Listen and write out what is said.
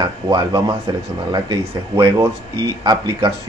La cual vamos a seleccionar la que dice juegos y aplicaciones.